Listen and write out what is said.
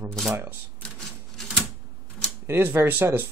From the BIOS. It is very satisfying.